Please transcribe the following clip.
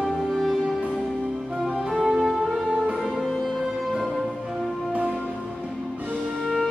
(no speech)